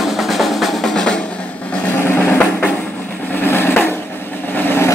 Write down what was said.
(no speech)